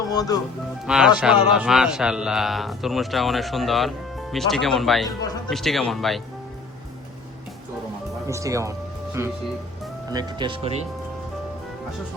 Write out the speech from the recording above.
মধু। মাশাআল্লাহ মাশাআল্লাহ, তরমুজটা অনেক সুন্দর। মিষ্টি কেমন ভাই? মিষ্টি কেমন ভাই? মিষ্টি কেমন? আমি একটু টেস্ট করি।